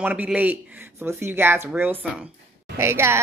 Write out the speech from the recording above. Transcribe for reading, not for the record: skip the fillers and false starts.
Want to be late, so we'll see you guys real soon. Hey guys.